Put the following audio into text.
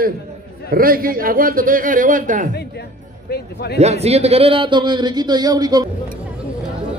Reiki, aguanta todavía, Gary, aguanta. Ya, siguiente carrera, don Enriquito Yauli con...